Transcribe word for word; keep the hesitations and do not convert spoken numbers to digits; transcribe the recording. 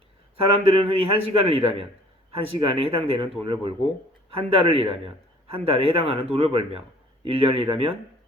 사람들은 흔히 한 시간을 일하면 한 시간에 해당되는 돈을 벌고 한 달을 일하면 한 달에 해당하는 돈을 벌며 일 년을 일하면